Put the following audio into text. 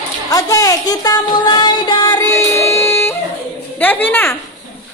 Oke, kita mulai dari Devina.